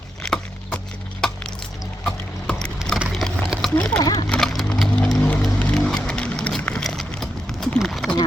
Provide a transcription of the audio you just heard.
เฮ้ยสวยอ่ะ สวยงาม